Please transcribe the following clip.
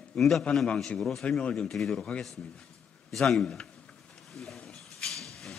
응답하는 방식으로 설명을 좀 드리도록 하겠습니다. 이상입니다.